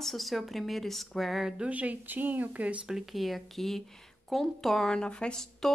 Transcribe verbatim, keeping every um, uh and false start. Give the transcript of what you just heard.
Faça o seu primeiro square do jeitinho que eu expliquei aqui, contorna, faz todo.